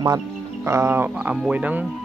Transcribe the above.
ម៉ាត់អាមួយហ្នឹង។